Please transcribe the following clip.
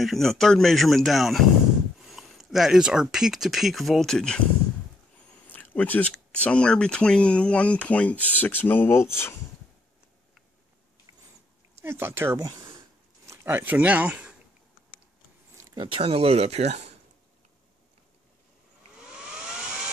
No, third measurement down. That is our peak-to-peak voltage, which is somewhere between 1.6 millivolts. It's not terrible. All right, so now I'm going to turn the load up here.